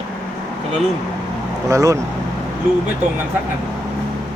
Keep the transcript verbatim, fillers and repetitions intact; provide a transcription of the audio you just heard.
คนละรุ่น คนละรุ่น รูไม่ตรงกันสักอัน